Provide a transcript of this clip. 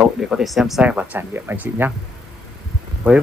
Nội để có thể xem xe và trải nghiệm anh chị nhé. Với